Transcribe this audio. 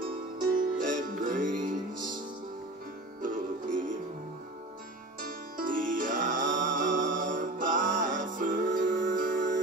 That grace appear the hour by first.